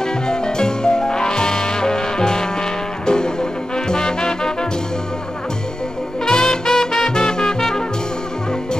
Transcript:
(no speech)